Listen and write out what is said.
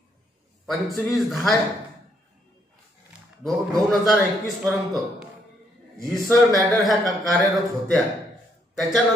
25/10/2021पर्यंत इसळ मॅडर ह्या कार्यरत होत्या. त्याच्यानंतर.